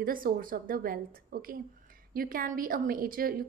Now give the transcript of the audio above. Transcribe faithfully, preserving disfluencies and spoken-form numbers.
The source of the wealth. Okay, you can be a major you.